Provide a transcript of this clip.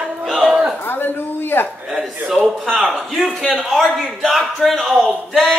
God. Hallelujah. That is so powerful. You can argue doctrine all day.